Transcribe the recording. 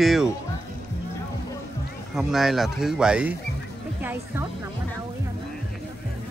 Hôm nay là thứ bảy. Cái chai sốt nằm ở đâu ấy anh?